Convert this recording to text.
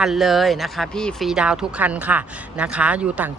คันเลยนะคะ พี่ฟรีดาวน์ทุกคันค่ะนะคะ อยู่ต่าง